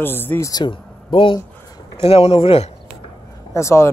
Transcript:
Is these two. Boom. And that one over there. That's all that.